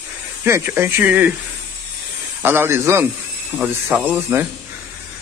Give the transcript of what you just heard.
Gente, a gente analisando as salas, né?